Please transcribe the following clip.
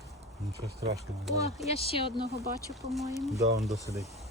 Нічого страшного. О, я ще одного бачу, по-моєму. Да, он досидить.